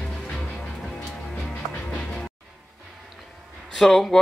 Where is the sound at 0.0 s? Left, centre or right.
Centre.